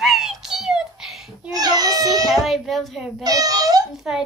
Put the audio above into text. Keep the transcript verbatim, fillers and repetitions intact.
Very cute. You're gonna see how I build her bed in five.